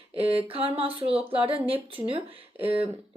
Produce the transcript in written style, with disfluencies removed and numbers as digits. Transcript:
Karma astrologlarda Neptün'ü